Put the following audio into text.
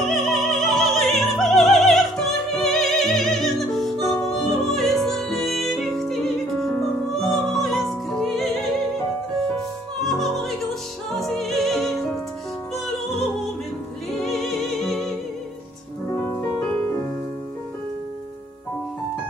איר ווערט אַהין, וווּ איז ליכטיק, וווּ איז גרין, פֿייגל שאַזירט, בלומען בליט.